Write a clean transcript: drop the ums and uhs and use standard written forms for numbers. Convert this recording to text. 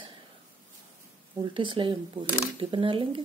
उल्टी सिलाई हम पूरी उल्टी बना लेंगे।